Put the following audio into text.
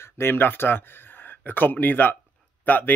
Named after a company that they